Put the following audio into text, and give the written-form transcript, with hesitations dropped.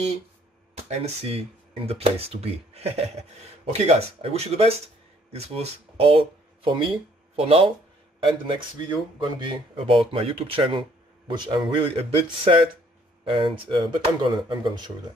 Me, NSC in the place to be. Okay guys, I wish you the best. This was all for me for now, and the next video gonna be about my YouTube channel, which I'm really a bit sad, and but I'm gonna show you that.